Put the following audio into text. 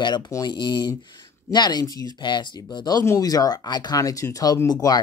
At a point in, now the MCU's past it, but those movies are iconic too. Tobey Maguire.